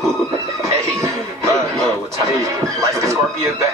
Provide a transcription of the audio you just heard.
Hey, What time is it? Light Scorpion back.